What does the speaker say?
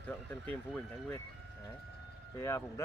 Thượng, Tân Kim, Phú Bình, Thái Nguyên. Đấy. Cái vùng đất.